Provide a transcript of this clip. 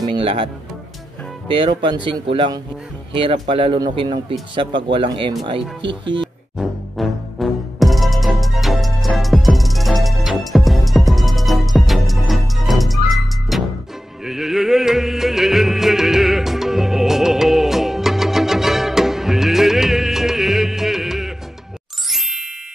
Kaming lahat. Pero pansin ko lang, hirap pala lunukin ng pizza pag walang MI. Hihi. Yeah. Oh. Yeah.